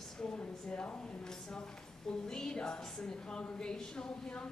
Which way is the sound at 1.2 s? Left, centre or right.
Centre.